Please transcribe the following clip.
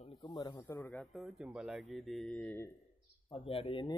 Assalamualaikum warahmatullahi wabarakatuh. Jumpa lagi di pagi hari ini.